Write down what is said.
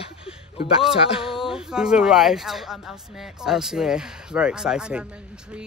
We're back to we've arrived. Ellesmere. Very exciting.